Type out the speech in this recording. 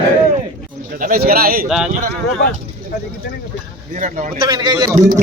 రమేష్ గారా.